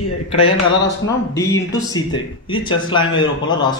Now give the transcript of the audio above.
ఇక్కడ ఏం ఎలా రాసుకున్నాం? D into C3. ఇది చెస్ లాంగ్వేజ్ రూపంలో రాసుకున్నాం.